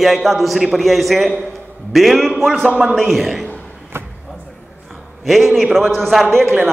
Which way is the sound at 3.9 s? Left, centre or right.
Right.